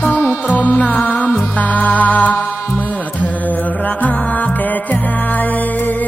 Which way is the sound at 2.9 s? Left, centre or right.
Left.